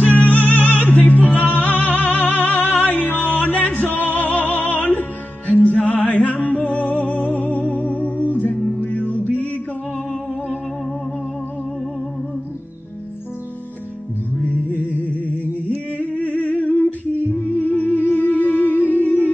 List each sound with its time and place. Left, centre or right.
0.0 s music: left
0.7 s a capella: left
1.6 s music: left
5.5 s music: left
16.0 s humming: left
18.0 s music: left